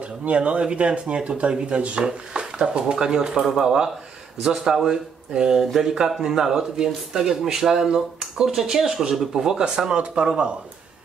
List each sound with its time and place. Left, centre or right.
0.0 s speech: right